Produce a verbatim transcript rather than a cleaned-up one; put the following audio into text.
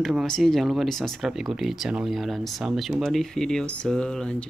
Terima kasih, jangan lupa di subscribe, ikuti channelnya, dan sampai jumpa di video selanjutnya.